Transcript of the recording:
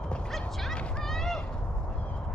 Good job, Fry.